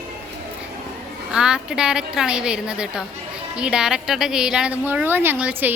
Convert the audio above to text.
Art ഡയറക്ടറാണ് ഈ വരുന്നത് കേട്ടോ. ഈ ഡയറക്ടറുടെ കീഴിലാണ് ഇത് മുഴുവൻ ഞങ്ങൾ.